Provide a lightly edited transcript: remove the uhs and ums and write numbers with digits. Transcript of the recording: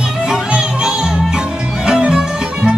(no speech)